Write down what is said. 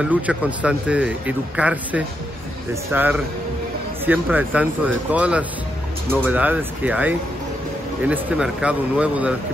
Lucha constante de educarse, de estar siempre al tanto de todas las novedades que hay en este mercado nuevo de.